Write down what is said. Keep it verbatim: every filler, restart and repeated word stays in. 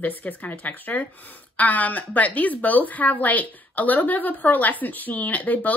Viscous kind of texture. Um, but these both have like a little bit of a pearlescent sheen. They both